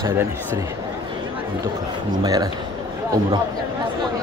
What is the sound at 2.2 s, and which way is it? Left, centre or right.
Speech, centre.